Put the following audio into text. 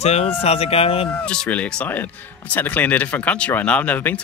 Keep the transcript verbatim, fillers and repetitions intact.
Hills, how's it going? Just really excited. I'm technically in a different country right now. I've never been to